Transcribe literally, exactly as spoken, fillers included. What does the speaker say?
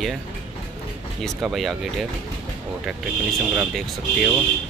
है इसका भाई आगे टायर और ट्रैक्टर कंडीशन अगर आप देख सकते हो।